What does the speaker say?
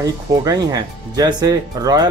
कहीं खो गई हैं, जैसे रॉयल।